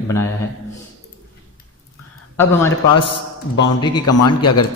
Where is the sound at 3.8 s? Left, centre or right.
Centre.